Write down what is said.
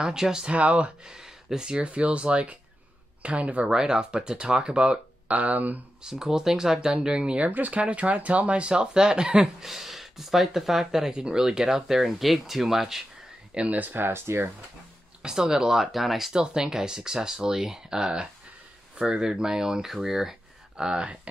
Not just how this year feels like kind of a write-off, but to talk about some cool things I've done during the year. I'm just kind of trying to tell myself that despite the fact that I didn't really get out there and gig too much in this past year, I still got a lot done. I still think I successfully furthered my own career.